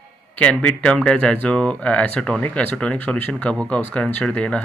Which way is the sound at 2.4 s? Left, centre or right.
Left.